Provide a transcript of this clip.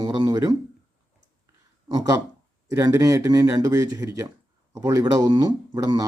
100 വരും. നോക്കാം, 2നെയും 8നെയും 2 ഉപയോഗിച്ച് ഹരിക്കാം. അപ്പോൾ ഇവിടെ 1ഉം ഇവിടെ.